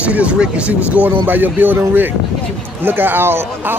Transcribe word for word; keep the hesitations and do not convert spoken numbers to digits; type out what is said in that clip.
See this, Rick? You see what's going on by your building, Rick? Look at our, our